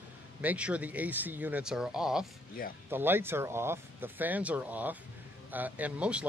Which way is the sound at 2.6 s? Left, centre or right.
Left.